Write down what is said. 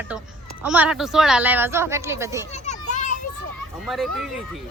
અમાર હાટુ સોડા લાવ્યા જો કેટલી બધી. અમારે પીવી હતી.